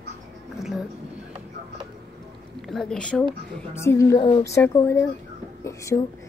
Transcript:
Cause look, it show. See the little circle right there? It show.